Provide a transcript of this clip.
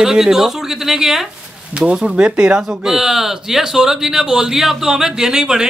दो सूट कितने के हैं? दो सूट भैया 1300 के। बस ये सौरभ जी ने बोल दिया, अब तो हमें देने ही पड़ेंगे।